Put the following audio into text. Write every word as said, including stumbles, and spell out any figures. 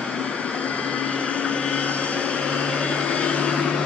(no speech)